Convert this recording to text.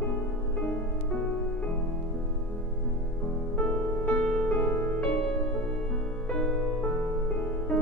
(no speech)